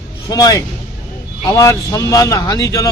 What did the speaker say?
সময় আমার সম্মান হানিজনক।